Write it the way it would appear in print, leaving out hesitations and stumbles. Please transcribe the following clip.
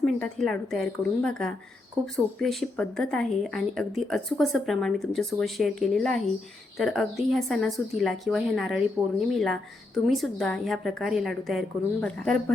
मिनिटात हे लाडू तयार करून बघा. खूप सोपी अशी पद्धत आहे आणि अगदी अचूक असं प्रमाण मी तुमच्यासोबत शेअर केलेलं आहे. तर अगदी ह्या सणासुदीला किंवा ह्या नारळी पौर्णिमेला तुम्हीसुद्धा ह्या प्रकारे लाडू तयार करून बघा. तर.